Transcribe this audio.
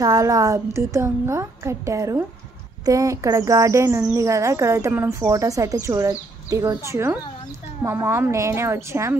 చాలా అద్భుతంగా కట్టారు. అయితే ఇక్కడ గార్డెన్ ఉంది కదా, ఇక్కడ అయితే మనం ఫొటోస్ అయితే దిగొచ్చు. మా మామ్ నేనే వచ్చాం.